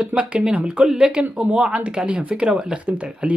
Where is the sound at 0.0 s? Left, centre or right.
Right.